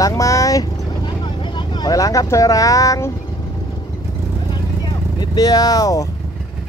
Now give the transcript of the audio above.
ลังไหม ถอยหลังครับถอยหลัง นิดเดียว